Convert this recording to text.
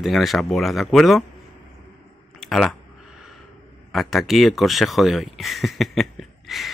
Tengan esas bolas, ¿de acuerdo? Hala. Hasta aquí el consejo de hoy.